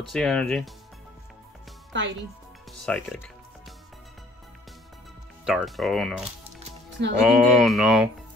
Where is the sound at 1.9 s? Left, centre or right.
Right.